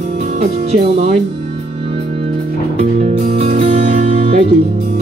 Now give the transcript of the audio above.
On Channel 9. Thank you.